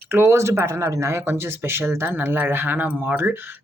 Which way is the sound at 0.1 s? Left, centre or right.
Right.